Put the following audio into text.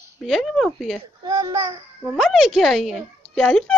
बिया की पॉपी है? मम्मा। मम्मा लेके आई है। प्यारी।